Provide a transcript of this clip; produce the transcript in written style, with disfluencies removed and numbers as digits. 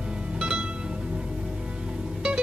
(no speech)